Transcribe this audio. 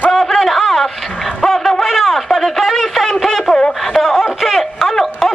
Rather than when asked by the very same people that are often